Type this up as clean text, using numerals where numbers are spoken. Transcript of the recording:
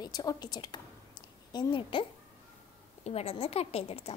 വെച്ച് ഒട്ടിച്ചെടുക്കാം. എന്നിട്ട് ഇവിടെ നിന്ന് കട്ട് ചെയ്തെടുത്താൽ.